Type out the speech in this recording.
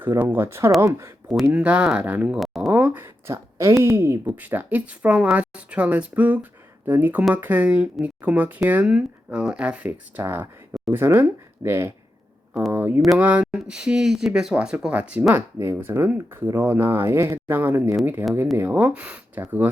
그런 것처럼 보인다라는 거. 자, A 봅시다. It's from Aristotle's book, The Nicomachean Ethics. 자, 여기서는 네, 유명한 시집에서 왔을 것 같지만, 네, 여기서는 그러나에 해당하는 내용이 되어야겠네요. 자, 그것.